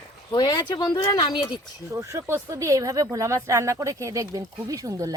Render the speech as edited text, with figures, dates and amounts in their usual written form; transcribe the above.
হয়ে গেছে বন্ধুরা, নামিয়ে দিচ্ছি। সর্ষে পোস্ত দিয়ে এইভাবে ভোলা মাছ রান্না করে খেয়ে দেখবেন খুবই সুন্দর লাগে।